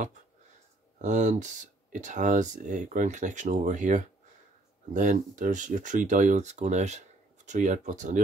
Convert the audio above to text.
And it has a ground connection over here, and then there's your three diodes going out, three outputs on the